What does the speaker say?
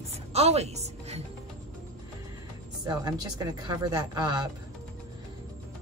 Always. So I'm just going to cover that up.